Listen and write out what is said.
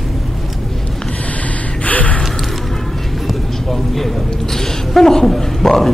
ولی خب.